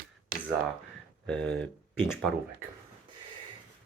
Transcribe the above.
za 5 parówek.